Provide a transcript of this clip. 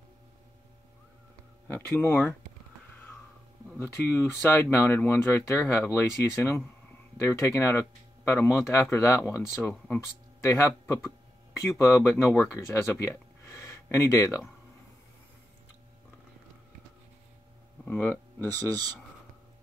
I have two more. The two side-mounted ones right there have Lasius in them. They were taken out about a month after that one, so they have pupa, but no workers as of yet. Any day though. But this is